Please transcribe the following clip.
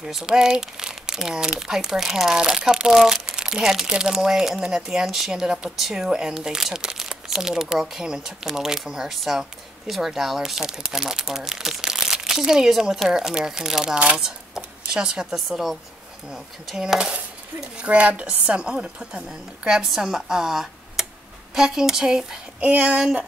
Yours away. And Piper had a couple and had to give them away, and then at the end she ended up with two, and some little girl came and took them away from her. So these were $1, so I picked them up for her because she's going to use them with her American Girl dolls. She also got this little, container. Grabbed some, oh, to put them in. Grabbed some packing tape and